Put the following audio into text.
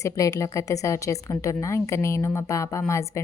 ప్లేట్లోకి అయితే సర్వ్ చేసుకుంటున్నా. ఇంకా నేను, మా పాప, మా హస్బెండ్.